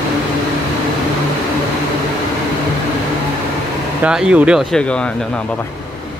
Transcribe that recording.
加156，谢谢各位，那拜拜。